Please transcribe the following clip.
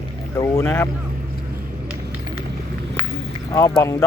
ดูนะครับ อ๋อบองด